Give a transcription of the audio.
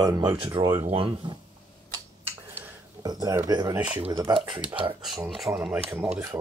Motodrive one, but they're a bit of an issue with the battery pack, so I'm trying to make a modified